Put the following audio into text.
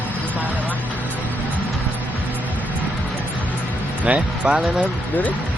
ปลาอะไรวะ ไหนปลาอะไรนะดูดิ